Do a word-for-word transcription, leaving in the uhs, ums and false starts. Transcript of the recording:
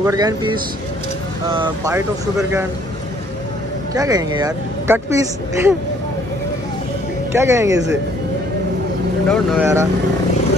Sugar cane piece, bite of sugar cane, क्या कहेंगे यार, कट पीस क्या कहेंगे इसे, don't know यार।